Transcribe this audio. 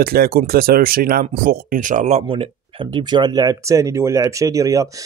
لاعب يكون 23 عام فوق ان شاء الله. منير حمدي. نمشيو على اللاعب الثاني اللي هو اللاعب شادي رياض.